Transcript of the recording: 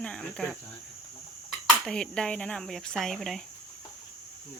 น้ำกับ แต่เห็ดได้นะน้ำบ่อยากใส่ไปได้